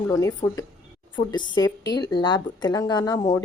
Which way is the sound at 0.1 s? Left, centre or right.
Centre.